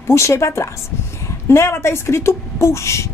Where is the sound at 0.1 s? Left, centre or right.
Left.